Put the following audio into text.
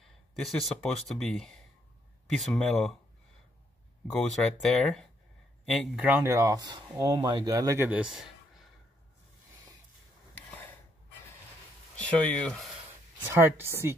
This is supposed to be piece of metal goes right there and ground it off. Oh my god, look at this. Show you, it's hard to see.